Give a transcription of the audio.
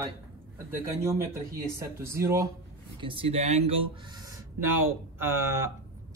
The goniometer here is set to 0. You can see the angle. Now,